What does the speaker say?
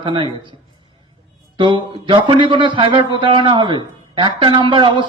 থানায় গেছে। তো যখনই কোনো সাইবার প্রতারণা হবে, একটা নাম্বার অবশ্যই।